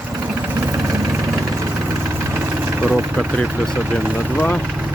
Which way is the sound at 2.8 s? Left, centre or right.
Centre.